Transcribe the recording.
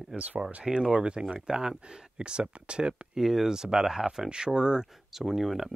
as far as handle, everything like that, except the tip is about a half inch shorter. So when you end up